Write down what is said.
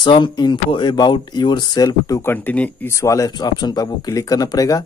Some info about yourself to continue, इस वाले option पर आपको क्लिक करना पड़ेगा।